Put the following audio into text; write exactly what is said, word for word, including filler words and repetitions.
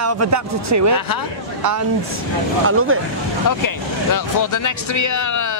I've adapted to it, Uh-huh. and I love it. Okay, uh, for the next year.